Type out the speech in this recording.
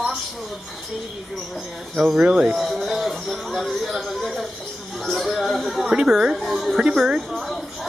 Oh, really? Pretty bird. Pretty bird.